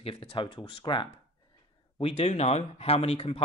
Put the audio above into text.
Give the total scrap. We do know how many components.